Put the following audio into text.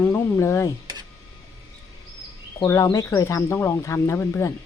นุ่มเลย คนเราไม่เคยทำต้องลองทำนะเพื่อนๆ